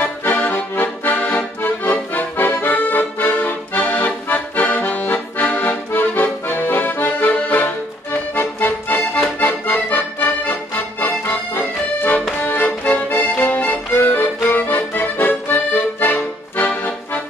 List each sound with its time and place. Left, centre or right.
0.0 s accordion: left
11.0 s music: left